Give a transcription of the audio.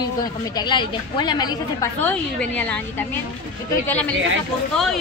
Con mi tía Gladys. Después la Melissa se pasó y venía la Angie también. Entonces ya la Melissa se acostó.